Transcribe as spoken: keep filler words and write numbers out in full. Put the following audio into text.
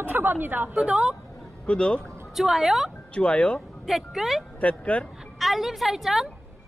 라고 합니다. 구독, 구독, 좋아요, 좋아요, 댓글, 댓글, 알림 설정.